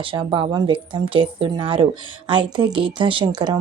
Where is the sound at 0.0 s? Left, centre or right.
Right.